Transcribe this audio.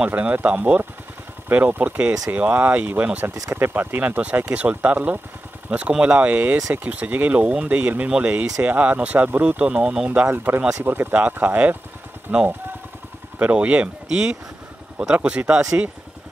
El freno de tambor, pero porque se va y bueno, sentís que te patina, entonces hay que soltarlo. No es como el ABS que usted llega y lo hunde y él mismo le dice: ah, no seas bruto, no hundas el freno así porque te va a caer. No, pero bien. Y otra cosita así.